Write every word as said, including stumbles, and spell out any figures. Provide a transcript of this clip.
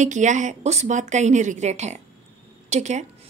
किया है उस बात का इन्हें रिग्रेट है, ठीक है।